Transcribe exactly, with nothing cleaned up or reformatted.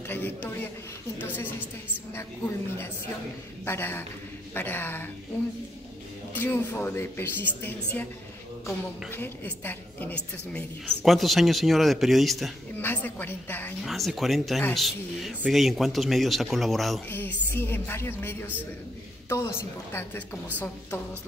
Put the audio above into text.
Trayectoria. Entonces esta es una culminación para, para un triunfo de persistencia como mujer estar en estos medios. ¿Cuántos años, señora, de periodista? Más de cuarenta años. Más de cuarenta años. Así es. Oiga, ¿y en cuántos medios ha colaborado? Eh, sí, en varios medios, todos importantes, como son todos.